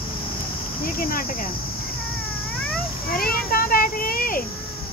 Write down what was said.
ये क्या नाटक है? अरे ये कहाँ बैठ गए?